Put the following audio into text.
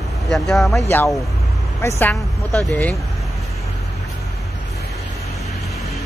Dành cho máy dầu, máy xăng, motor điện.